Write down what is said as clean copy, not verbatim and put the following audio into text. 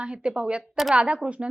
आहेत ते पाहूयात. तर राधाकृष्णन.